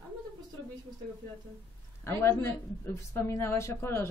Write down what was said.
A my to po prostu robiliśmy z tego filety. A ładny, wspominałaś o kolorze.